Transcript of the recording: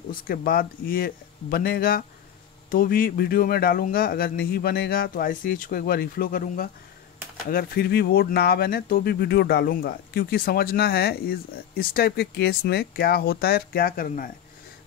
उसके बाद ये बनेगा तो भी वीडियो में डालूंगा, अगर नहीं बनेगा तो ICH को एक बार रिफ्लो करूंगा। अगर फिर भी बोर्ड ना बने तो भी वीडियो डालूंगा, क्योंकि समझना है इस टाइप के केस में क्या होता है और क्या करना है।